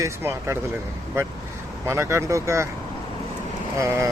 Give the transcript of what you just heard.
చేసి మాట్లాడతలేను. బట్ మనకంటూ ఒక